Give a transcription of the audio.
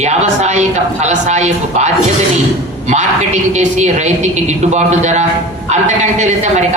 వ్యావసాయిక ఫలసాయపు బాధ్యతని మార్కెటింగ్ చేసి రైతుకి గిట్టుబాటు ధర, అంతకంటే మరి.